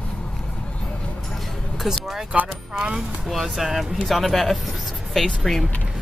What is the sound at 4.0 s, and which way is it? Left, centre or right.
Speech, centre.